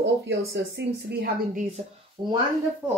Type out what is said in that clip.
Ophiuchus seems to be having these wonderful.